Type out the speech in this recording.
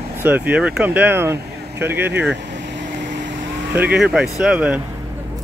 So if you ever come down, try to get here. Try to get here by 7.